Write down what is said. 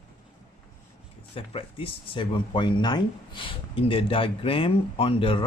Self practice 7.9. In the diagram on the